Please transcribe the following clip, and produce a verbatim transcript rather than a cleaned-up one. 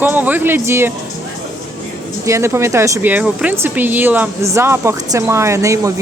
Такому вигляді я не пам'ятаю, щоб я його в принципі їла. Запах це має неймовірний.